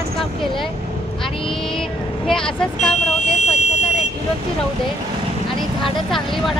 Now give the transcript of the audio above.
काम केलं आहे आणि हे असंच काम राहू दे, स्वच्छता रेग्युलरची राहू दे आणि झाडं चांगली वाढा.